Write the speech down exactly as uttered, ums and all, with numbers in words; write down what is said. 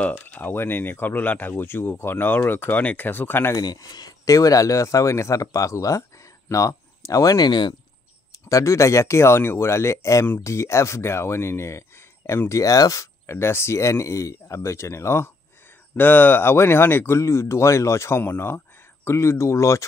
အဝဲနေနေခေါပလလာတာကိုချူကိုခေါနော်ရခေါနေခဲဆုခနာကနေတေဝရလေသဝဲနေသတပါခုပါနော်။ အဝဲနေနေတတူတရကေအောနေအိုရာလေ M D F ဒါအဝဲနေနေ M D F ဒါ C N A အဘချနေလော။ ဒါအဝဲနေဟာနေကလူဒူဟာနေလောချောင်းမနော်ကလူဒူလော။